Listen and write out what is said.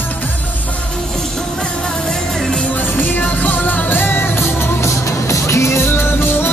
כי אין לנו.